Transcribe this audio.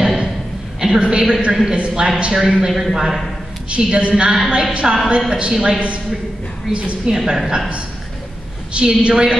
And her favorite drink is black cherry flavored water. She does not like chocolate, but she likes Reese's peanut butter cups. She enjoyed